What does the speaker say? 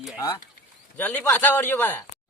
હા. જલ્દી પાછા વળજો પાછા.